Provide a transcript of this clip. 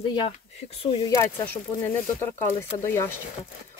Де я фіксую яйця, щоб вони не доторкалися до ящика.